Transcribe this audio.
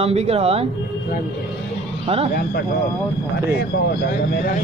बिक रहा है ना? ठीक।